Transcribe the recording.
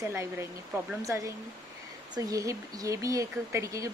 Live रहेंगे, problems आ जाएंगी। सो ये भी एक तरीके की।